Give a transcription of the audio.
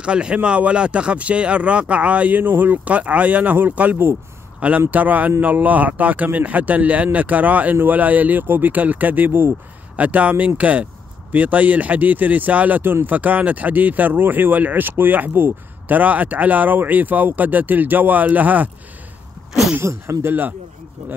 الحمى ولا تخف شيئا راق عاينه القلب. ألم ترى أن الله أعطاك منحة لأنك راء ولا يليق بك الكذب. أتى منك في طي الحديث رسالة فكانت حديث الروح والعشق يحبو. تراءت على روعي فأوقدت الجوى لها. الحمد لله.